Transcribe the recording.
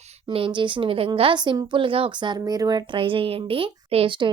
నేను చేసిన విధంగా సింపుల్గా ఒకసారి మీరు కూడా ట్రై చేయండి. టేస్ట్.